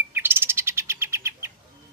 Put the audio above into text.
(no speech)